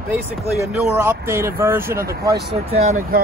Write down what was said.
Basically a newer, updated version of the Chrysler Town and